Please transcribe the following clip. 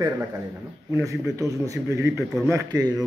La cadena, ¿no? Una simple tos, una simple gripe, por más que lo